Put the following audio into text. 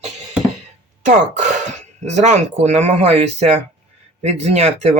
Так, зранку намагаюся відзняти.